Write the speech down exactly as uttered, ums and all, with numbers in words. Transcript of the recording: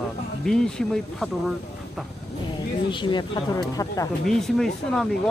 민심의 파도를 탔다. 예, 민심의 파도를 탔다. 그 민심의 쓰나미가.